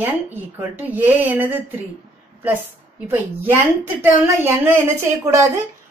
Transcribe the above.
N equal to A என்னது 3 plus, இப்போ nth டேர்ம்னா n என்ன செய்யக்கூடாது?